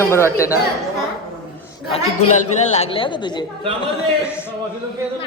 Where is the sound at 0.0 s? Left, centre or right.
Centre.